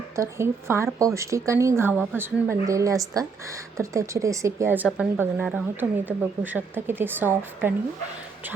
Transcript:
तर हे फार पौष्टिक आणि गव्हापासून बनलेले असतात. तर त्याची रेसिपी आज आपण बघणार आहोत. तुम्ही इथं बघू शकता की ते सॉफ्ट आणि छान.